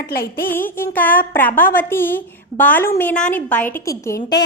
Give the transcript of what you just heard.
అట్లయితే ఇంకా ప్రభావతి బాలు మీనాని బయటికి గెంటే.